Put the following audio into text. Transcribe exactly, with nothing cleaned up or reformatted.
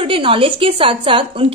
छोटे नॉलेज के साथ साथ उनकी।